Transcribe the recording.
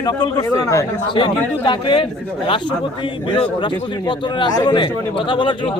নকল করছে, সে কিন্তু তাকে রাষ্ট্রপতি পতনের আন্দোলনে কথা বলার জন্য।